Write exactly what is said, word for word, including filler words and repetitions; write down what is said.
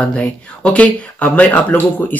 है। ओके, अब मैं आप लोगों को।